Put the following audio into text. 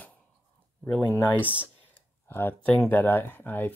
Really nice thing that I